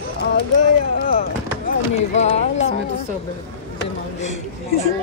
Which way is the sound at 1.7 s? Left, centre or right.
Left.